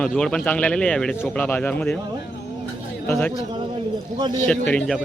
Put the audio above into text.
जोड पण चांगले आलेले आहे यावेळेस चोपडा बाजारमध्ये, तसंच शेतकऱ्यांच्या पण.